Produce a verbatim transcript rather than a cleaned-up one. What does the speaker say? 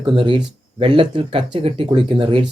Reels, വെള്ളത്തിൽ കച്ചകെട്ടി കുളിക്കുന്ന reels.